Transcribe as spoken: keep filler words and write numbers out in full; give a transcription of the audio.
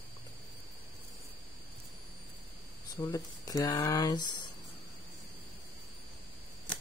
Sulit guys.